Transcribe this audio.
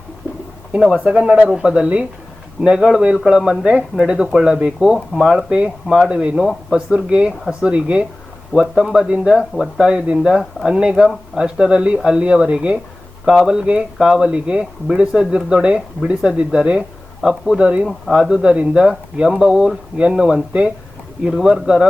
ಇನ್ನು ಹೊಸಗನ್ನಡ ರೂಪದಲ್ಲಿ ನೆಗಳ್ ವೇಲ್ಕಳಂ ಅಂದರೆ ನಡೆದುಕೊಳ್ಳಬೇಕು, ಮಾಳ್ಪೆ ಮಾಡುವೆನು, ಪಸುರ್ಗೆ ಹಸುರಿಗೆ, ಒತ್ತಂಬದಿಂದ ಒತ್ತಾಯದಿಂದ, ಅನ್ನೆಗಂ ಅಷ್ಟರಲ್ಲಿ ಅಲ್ಲಿಯವರೆಗೆ, ಕಾವಲ್ಗೆ ಕಾವಲಿಗೆ, ಬಿಡಿಸದಿರ್ದೊಡೆ ಬಿಡಿಸದಿದ್ದರೆ, ಅಪ್ಪುದರಿಂ ಆದುದರಿಂದ, ಎಂಬವೋಲ್ ಎನ್ನುವಂತೆ, ಇರ್ವರ್ಗರ.